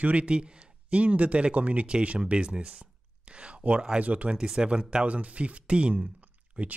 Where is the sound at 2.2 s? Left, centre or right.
Right.